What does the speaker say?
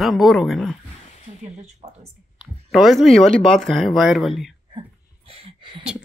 हाँ, बोर हो गए ना। जल्दी अंदर छुपा दो इसे। टॉयज में ये वाली बात कहाँ है, वायर वाली।